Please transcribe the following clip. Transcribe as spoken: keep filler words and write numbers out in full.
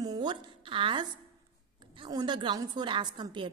More as on the ground floor as compared.